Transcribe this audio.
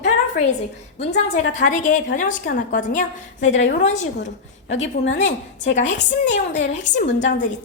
Paraphrase 문장 제가 다르게 변형시켜 놨거든요. 그래서 얘들아, 이런 식으로 여기 보면은 제가 핵심 내용들, 핵심 문장들.